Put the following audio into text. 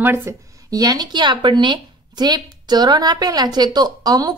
મળશે. યાની કે આપણને જે ચરણ આપેલા છે તો અમુક.